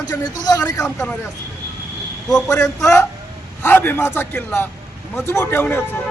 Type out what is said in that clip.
नेतृत्वाखाली काम करणारे असतील, तोपर्यंत हा भीमाचा किल्ला मजबूत ठेवण्याचं.